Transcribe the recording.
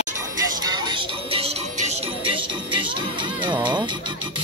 Ja.